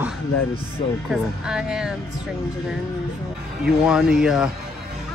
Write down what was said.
That is so cool. Because I am strange and unusual. You want the